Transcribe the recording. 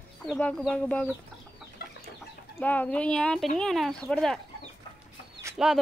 चलो भागो भागो भागो भाग जाओ, यहाँ पे नहीं आना, खबरदार। ला दो।